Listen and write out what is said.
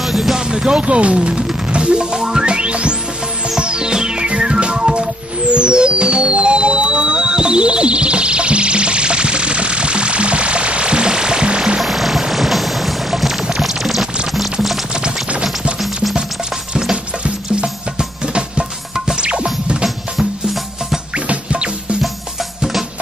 You come to go-go.